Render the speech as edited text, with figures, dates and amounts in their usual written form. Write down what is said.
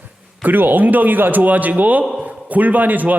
그리고 엉덩이가 좋아지고 골반이 좋아.